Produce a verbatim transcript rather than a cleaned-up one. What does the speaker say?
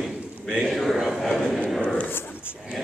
Maker of heaven and earth.